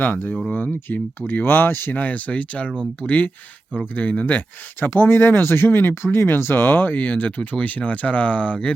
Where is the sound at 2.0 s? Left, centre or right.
Left.